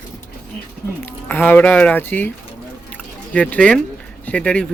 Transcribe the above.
হাওড়া রাঁচি যে ট্রেন সেটারই।